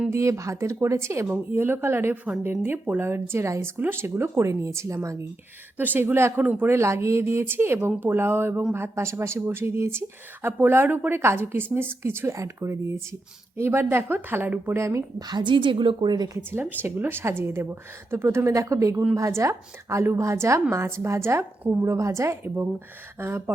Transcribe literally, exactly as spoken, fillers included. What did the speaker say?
দিয়ে ভাতের করেছি এবং ইয়েলো কালারের ফন্ডেন্ট দিয়ে পোলাওয়ের যে রাইসগুলো সেগুলো করে নিয়েছিলাম আগেই। তো সেগুলো এখন উপরে লাগিয়ে দিয়েছি এবং পোলাও এবং ভাত পাশাপাশি বসিয়ে দিয়েছি। আর পোলাওয়ের উপরে কাজু কিশমিশ কিছু অ্যাড করে দিয়েছি। এইবার দেখো থালার উপরে আমি ভাজি যেগুলো করে রেখেছিলাম সেগুলো সাজিয়ে দেব। তো প্রথমে দেখো বেগুন ভাজা, আলু ভাজা, মাছ ভাজা, কুমড়ো ভাজা এবং।